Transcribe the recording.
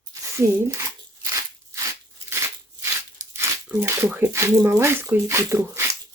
Сіль. Я трохи гімалайської потру.